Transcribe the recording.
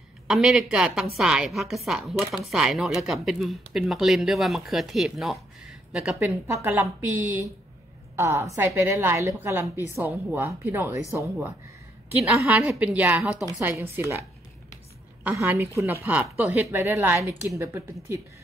อเมริกาตังสายผักกระสะหัวตังสายเนาะแล้วก็เป็นมักเลนหรือว่ามะเขือเทศเนาะ แล้วก็เป็นผักกะหล่ำปี ใส่ไปได้หลายเลยผักกะหล่ำปีสองหัว พี่น้องเอ๋ยสองหัว กินอาหารให้เป็นยาเฮาต้องใส่จังซี่ล่ะ อาหารมีคุณภาพต้องเฮ็ดไว้ได้หลายในกินแบบเป็นทิศ